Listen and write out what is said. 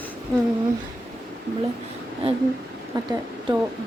നമ്മൾ മറ്റേ.